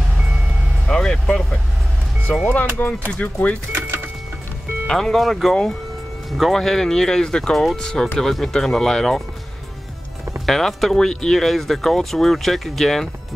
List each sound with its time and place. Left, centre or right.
0.8 s vehicle: centre
2.4 s speech: left
3.7 s music: right
4.8 s speech: centre
10.4 s speech: centre